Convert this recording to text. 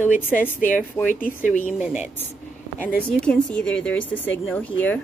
So it says there 43 minutes. And as you can see there, there's the signal here.